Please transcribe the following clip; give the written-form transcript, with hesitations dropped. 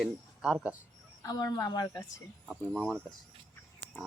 কার কাছে? আমার মামার কাছে। আপনার মামার কাছে।